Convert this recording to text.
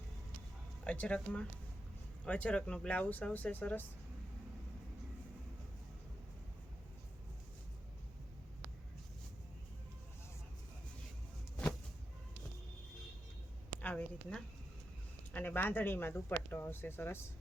અજરકમાં અજરકનું blouse આવશે સરસ. આવી રીતના, અને બાંધણીમાં દુપટ્ટો આવશે સરસ.